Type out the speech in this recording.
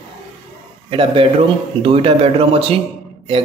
ଏଇଟା ବେଡ଼ରୁମ୍, ଦୁଇଟା ବେଡ଼ରୁମ୍ ଅଛି।